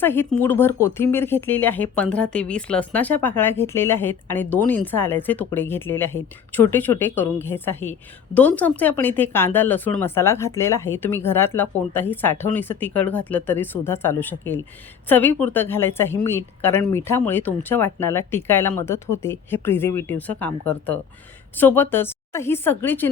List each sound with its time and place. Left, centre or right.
0.0 s a woman's voice: centre